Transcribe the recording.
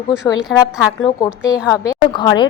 শরীর খারাপ থাকলেও করতেই হবে। ঘরের।